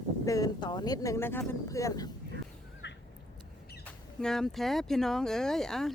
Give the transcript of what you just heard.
เดินต่อนิดนึงนะคะเพื่อนๆ งามแท้พี่น้องเอ้ยอ่ะ